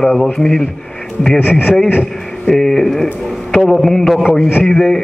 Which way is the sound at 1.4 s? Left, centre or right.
Left.